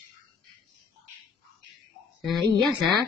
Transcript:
Nah, iya sa.